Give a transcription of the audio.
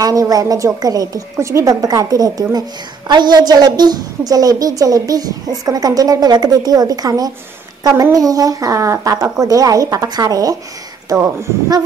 Anyway मैं joke कर रही थी, कुछ भी बकबकाती रहती हूँ मैं। और ये जलेबी जलेबी जलेबी, इसको मैं कंटेनर में रख देती हूँ, अभी खाने का मन नहीं है। पापा को दे आई, पापा खा रहे हैं तो।